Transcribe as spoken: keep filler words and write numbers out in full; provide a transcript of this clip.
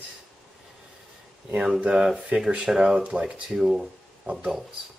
And uh, figure shit out like two adults.